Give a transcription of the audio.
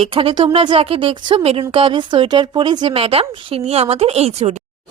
এখানে তোমরা যাকে দেখছো মেরুন কালারের সোয়েটার পরে যে ম্যাডাম, তিনি আমাদের এইচওডি।